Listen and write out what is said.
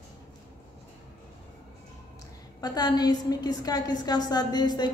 पता नहीं इसमें किसका किसका साथ दे।